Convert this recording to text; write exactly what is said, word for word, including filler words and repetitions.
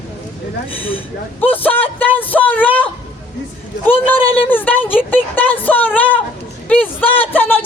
Bu saatten sonra, bunlar elimizden gittikten sonra biz zaten